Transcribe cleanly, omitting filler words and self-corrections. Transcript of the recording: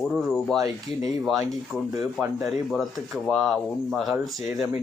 1 ரூபாய்க்கு நெய் வாங்கிக் கொண்டு பண்டரிபுரத்துக்கு வா. உன் மகள் சேதமின்றி.